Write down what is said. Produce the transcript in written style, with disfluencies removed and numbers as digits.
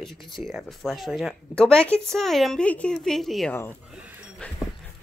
As you can see, I have a flashlight on. Go back inside, I'm making a video.